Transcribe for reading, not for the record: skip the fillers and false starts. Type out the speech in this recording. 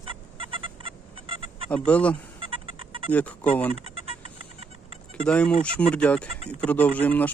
А било як кован. Кидаємо в шмурдяк і продовжуємо наш.